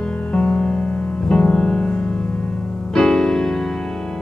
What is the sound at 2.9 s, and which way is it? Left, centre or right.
Music, centre.